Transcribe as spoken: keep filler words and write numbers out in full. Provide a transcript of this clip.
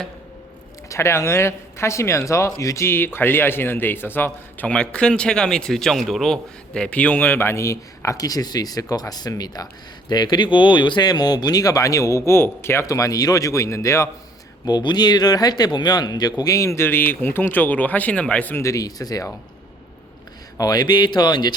차량을 타시면서 유지 관리하시는 데 있어서 정말 큰 체감이 들 정도로 네, 비용을 많이 아끼실 수 있을 것 같습니다. 네, 그리고 요새 뭐 문의가 많이 오고 계약도 많이 이루어지고 있는데요. 뭐 문의를 할 때 보면 이제 고객님들이 공통적으로 하시는 말씀들이 있으세요. 어, 에비에이터 이제.